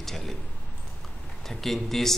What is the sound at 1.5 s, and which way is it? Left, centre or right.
Speech, centre.